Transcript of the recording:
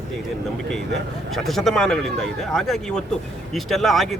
ಇದೆ, ನಂಬಿಕೆ ಇದೆ, ಶತಶತಮಾನಗಳಿಂದ ಇದೆ. ಹಾಗಾಗಿ ಇವತ್ತು ಇಷ್ಟೆಲ್ಲ ಆಗಿದೆ.